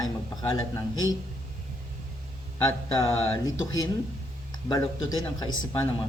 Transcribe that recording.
Ay magpakalat ng hate at lituhin, baluktutin ang kaisipan ng mga